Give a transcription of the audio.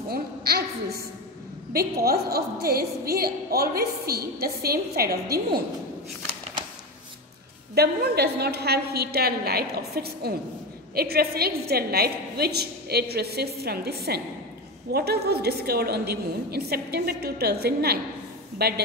Own axis. Because of this, we always see the same side of the moon. The moon does not have heat or light of its own. It reflects the light which it receives from the sun. Water was discovered on the moon in September 2009 by